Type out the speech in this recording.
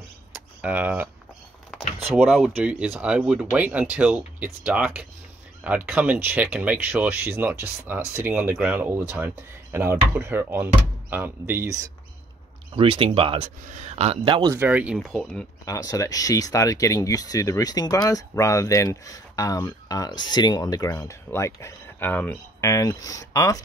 So what I would do is I would wait until it's dark. I'd come and check and make sure she's not just sitting on the ground all the time, and I would put her on these roosting bars. That was very important so that she started getting used to the roosting bars rather than sitting on the ground. And after